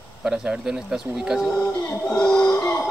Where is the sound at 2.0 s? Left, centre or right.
Centre.